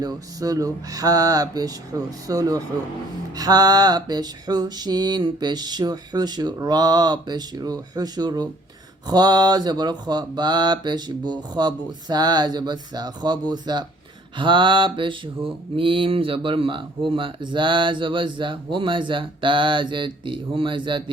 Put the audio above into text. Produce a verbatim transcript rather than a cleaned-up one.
সুলু, হা পেশ হু, সুলুহু, হা পেশ হু, শিন পেশ শু, হুশু, র পেশ রু, হুশুরু, খ জবর খ, বা পেশ বু, খবু, সা জবর সা, খবু সা, হা পেশ হু, মিম জবর মা, হুমা, জা জবর জা, হুমা জা, তা জের তি, হুমা জাতি।